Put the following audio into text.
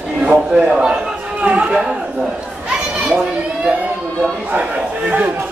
Ils vont faire une 15, moins d'une 15, le dernier 5 ans.